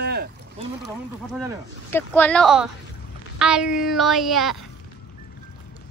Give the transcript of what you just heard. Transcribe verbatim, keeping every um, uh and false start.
တကွလောအလောယ။